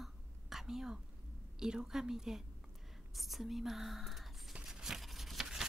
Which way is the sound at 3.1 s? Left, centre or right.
Centre.